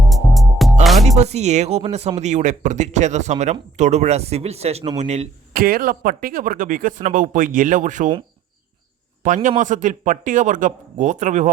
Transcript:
ആദിവാസി ഏകോപന സമിതിയുടെ പ്രതിഷേധ സമരം തൊടുപുഴ സിവിൽ സ്റ്റേഷനു മുന്നിൽ. കേരള പട്ടികവർഗ വികസന വകുപ്പ് എല്ലാ വർഷവും പഞ്ഞമാസത്തിൽ പട്ടികവർഗ ഗോത്രവിഭാഗ.